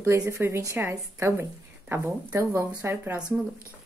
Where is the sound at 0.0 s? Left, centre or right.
Right.